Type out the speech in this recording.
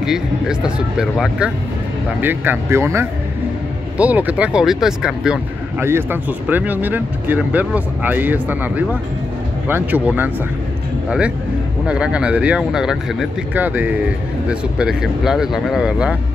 Aquí, esta super vaca, también campeona. Todo lo que trajo ahorita es campeón. Ahí están sus premios, miren, quieren verlos, ahí están arriba. Rancho Bonanza, ¿vale? Una gran ganadería, una gran genética de super ejemplares, la mera verdad.